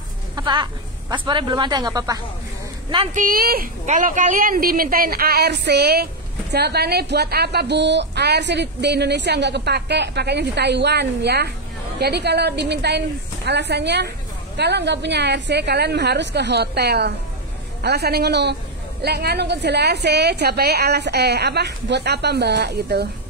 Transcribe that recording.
Apa? Paspornya belum ada, nggak apa-apa. Nanti kalau kalian dimintain ARC, jawabannya buat apa, Bu? ARC di Indonesia nggak kepake, pakainya di Taiwan ya. Jadi kalau dimintain alasannya, kalau nggak punya ARC, kalian harus ke hotel. Alasannya ngono. Lek nganu ke ARC, jawabannya apa? Buat apa, Mbak, gitu.